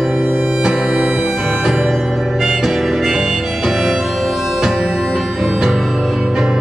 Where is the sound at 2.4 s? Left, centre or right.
Centre.